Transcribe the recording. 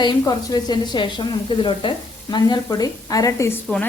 Flame കുറച്ച് വെച്ചതിന് ശേഷം നമുക്കിതിലോട്ട് മഞ്ഞൾപ്പൊടി 1/2 ടീസ്പൂണ്.